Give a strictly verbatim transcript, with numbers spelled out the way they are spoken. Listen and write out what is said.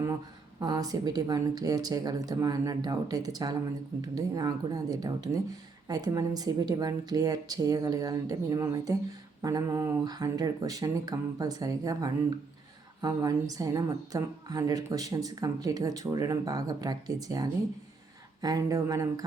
CBT one clear చేయగలుగుతామా అన్న doubt అయితే చాలామందికి ఉంటుంది. నాకు కూడా అదే డౌట్ ఉంది. అయితే మనం CBT one clear చేయగలగాలంటే minimum అయితే మనము హండ్రెడ్ క్వశ్చన్ని కంపల్సరీగా వన్ వన్స్ అయినా మొత్తం హండ్రెడ్ క్వశ్చన్స్ కంప్లీట్గా చూడడం బాగా ప్రాక్టీస్ చేయాలి. అండ్ మనం.